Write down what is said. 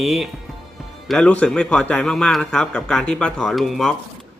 ้ และรู้สึกไม่พอใจมากๆนะครับ กับการที่ป้าถอนลุงม็อก